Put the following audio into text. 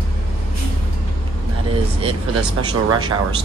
That is it for the special rush hour.